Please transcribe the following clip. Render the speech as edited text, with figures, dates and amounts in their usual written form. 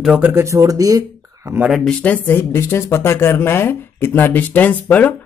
Draw करके छोड़ दिए। हमारा डिस्टेंस, सही डिस्टेंस पता करना है कितना डिस्टेंस पर।